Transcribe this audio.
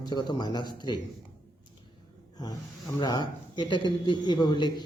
হচ্ছে কত? -3। হ্যাঁ, আমরা এটাকে যদি এভাবে লিখি।